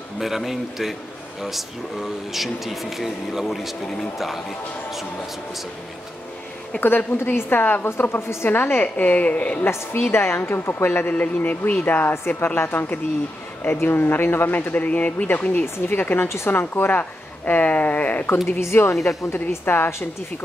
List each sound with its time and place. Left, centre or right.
0.2 s speech: centre
6.8 s speech: left
8.8 s speech: left
10.1 s speech: left
11.1 s speech: left
15.2 s speech: left
17.0 s speech: left
18.6 s a woman's voice: left
19.6 s speech: left